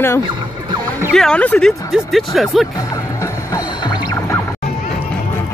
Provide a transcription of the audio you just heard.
No. Yeah, honestly, they just ditched us. Look.